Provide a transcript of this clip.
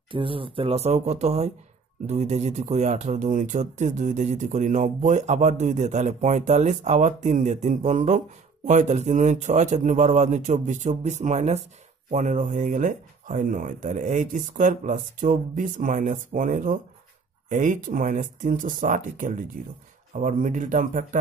360-এর লসাগু কত হয়? 2 দিয়ে যদি করি 18 দুগুণি 36, 2 দিয়ে যদি করি 90, আবার 2 দিয়ে তাহলে 45, আবার 3 দিয়ে 3 15 45, 3 দুগুণি 6, 4 দুগুণি 12, 12 দুগুণি 24, 24 মাইনাস 15 হয়ে গেলে হয় 9। তাহলে H square plus 24 minus 15 H minus 360 equal to 0। আবার middle term factor.